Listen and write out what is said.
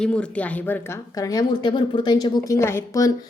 ही मूर्ती आहे बरं का, कारण ह्या मूर्त्या भरपूर त्यांच्या बुकिंग आहेत, पण.